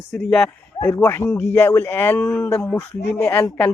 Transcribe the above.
Syria, Rohingya and Muslim and.